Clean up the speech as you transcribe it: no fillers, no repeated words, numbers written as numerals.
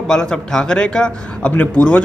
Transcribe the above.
बाला साहब ठाकरे का, अपने पूर्वजों।